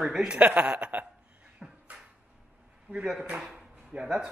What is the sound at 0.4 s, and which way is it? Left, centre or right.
Speech, right.